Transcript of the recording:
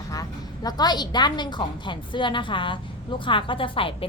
นะคะแล้วก็อีกด้านหนึ่งของแขนเสื้อนะคะ ลูกค้าก็จะใส่เป็น